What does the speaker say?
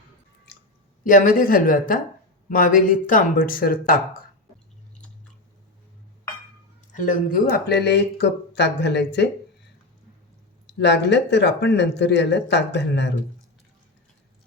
यामध्ये घालू आता मावेल इतका आंबटसर ताक. हलवून घेऊ. आपल्याला 1 कप ताक घालायचे. लागलं तर आपण नंतर याला ताक घालणार आहोत.